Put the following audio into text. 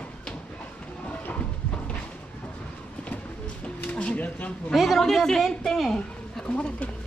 Pedro, ya vente. Acomódate.